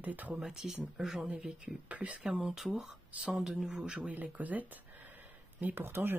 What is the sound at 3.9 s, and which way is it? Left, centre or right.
Speech, right.